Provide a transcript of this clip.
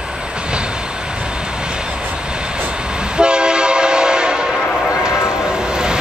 (no speech)